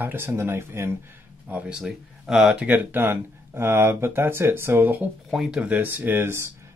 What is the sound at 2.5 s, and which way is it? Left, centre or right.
Speech, right.